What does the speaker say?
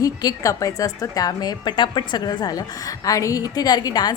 Cake कापायचा असतो, त्यामुळे पटापट सगळं झालं. आणि इथे गार्गी डान्स.